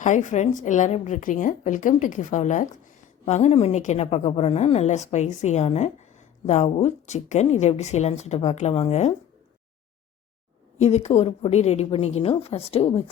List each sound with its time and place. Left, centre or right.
0.0 s a woman's voice: left
10.8 s a woman's voice: left